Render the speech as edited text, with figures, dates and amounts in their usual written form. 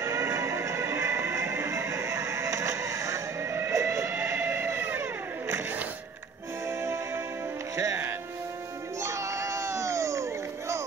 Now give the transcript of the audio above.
10. Whoa!